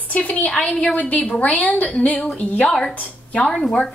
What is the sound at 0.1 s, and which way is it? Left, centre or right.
A woman's voice, left.